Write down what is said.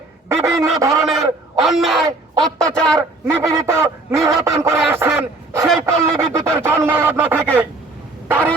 বিভিন্ন ধরনের অন্যায়, অত্যাচার, নিপীড়িত, নির্যাতন করে আসছেন সেই পল্লী বিদ্যুতের জন্মলগ্ন থেকেই। তারই।